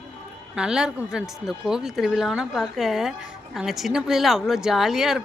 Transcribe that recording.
நல்லாயிருக்கும் ஃப்ரெண்ட்ஸ். இந்த கோவில் திருவிழானா பார்க்க நாங்கள் சின்ன பிள்ளையில அவ்வளோ ஜாலியாக இருப்போம்.